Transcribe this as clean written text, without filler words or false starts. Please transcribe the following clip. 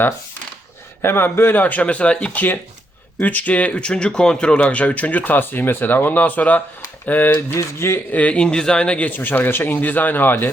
Hemen böyle arkadaşlar mesela 2, 3G 3. kontrol arkadaşlar. 3. tasih mesela. Ondan sonra dizgi InDesign'a geçmiş arkadaşlar. InDesign hali.